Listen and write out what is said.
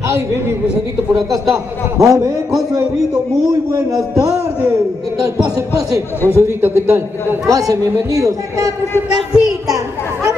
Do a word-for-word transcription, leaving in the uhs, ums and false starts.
Ay, ve, mi consuegrito por acá está. A ver, consuegrito, muy buenas tardes. ¿Qué tal? Pase, pase. Consuegrito, ¿qué tal? Pase, bienvenidos. Acá por su casita.